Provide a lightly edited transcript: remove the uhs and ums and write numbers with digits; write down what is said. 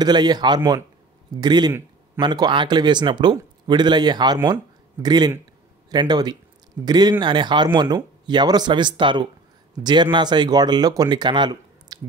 విడుదలయ్యే hormone ghrelin. మనకు ఆకలి వేసినప్పుడు విడుదలయ్యే హార్మోన్ గ్రీలిన్. రెండవది, గ్రీలిన్ అనే హార్మోన్ను ఎవరు స్రవిస్తారు? జీర్ణాశయ గోడల్లో కొన్ని కణాలు.